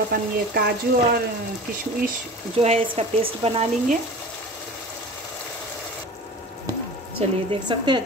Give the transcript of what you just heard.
अपन ये काजू और किशमिश जो है इसका पेस्ट बना लेंगे। चलिए देख सकते हैं।